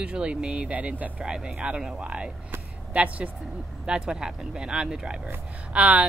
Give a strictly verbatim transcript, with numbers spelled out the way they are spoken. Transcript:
Usually me that ends up driving. I don't know why. That's just, that's what happened, man. I'm the driver. Um,